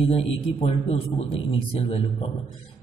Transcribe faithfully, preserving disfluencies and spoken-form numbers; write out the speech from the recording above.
गए एक ही पॉइंट पे, उसको बोलते हैं initial value problem.